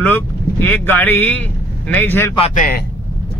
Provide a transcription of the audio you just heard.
लोग एक गाड़ी ही नहीं झेल पाते हैं।